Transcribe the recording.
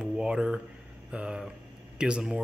Water, gives them more.